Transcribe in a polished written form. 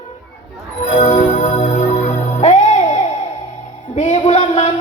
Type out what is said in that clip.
এই মেয়েগুলার নাম।